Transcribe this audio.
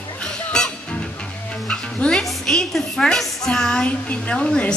Well, this ain't the first time you know this.